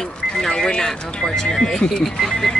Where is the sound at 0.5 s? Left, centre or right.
Centre.